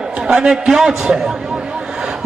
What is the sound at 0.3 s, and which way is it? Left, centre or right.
Speech, centre.